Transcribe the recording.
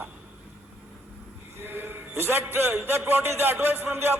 Is that what is the advice from the